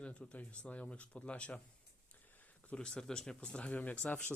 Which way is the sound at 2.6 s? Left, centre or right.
Centre.